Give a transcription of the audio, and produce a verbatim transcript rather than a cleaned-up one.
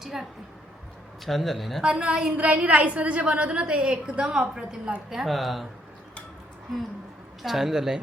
लागते. छान झालंय ना? पण इंद्रायणी राईस मध्ये जे बनवतो ना, ते एकदम अप्रतिम लागते हा. हा. हम्म. छान झालंय.